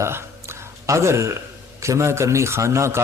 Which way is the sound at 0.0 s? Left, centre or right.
Right.